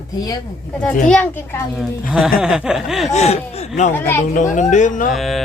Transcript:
เที่ยง ก็ตอนเที่ยงกินข้าวอยู่นี่ น้องก็ดุงๆดื่มๆเนาะ.